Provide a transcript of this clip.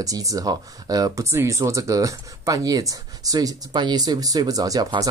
机制哈，不至于说这个半夜睡不着觉，爬上。